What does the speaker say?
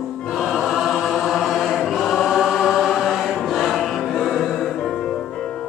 Bye, bye, blackbird.